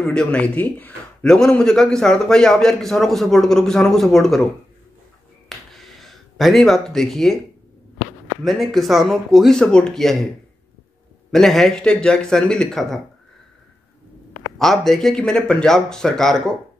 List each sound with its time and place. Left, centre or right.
0.0 s speech: centre
1.2 s a man's voice: centre
5.5 s a sound: centre
8.5 s a man's voice: centre
9.6 s speech: centre
11.3 s speech: centre
14.6 s a man's voice: centre